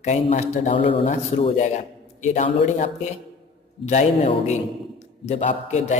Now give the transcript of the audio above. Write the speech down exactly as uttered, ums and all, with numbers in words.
Kine master download होना शुरू हो जाएगा। ये डाउनलोडिंग आपके ड्राइव में होगी। जब आपके ड्राइव।